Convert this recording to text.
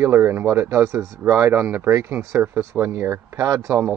And what it does is ride on the braking surface when your pads almost